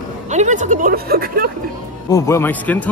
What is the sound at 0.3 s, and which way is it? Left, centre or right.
A woman's voice, right.